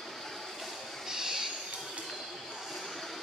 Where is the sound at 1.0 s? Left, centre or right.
Centre.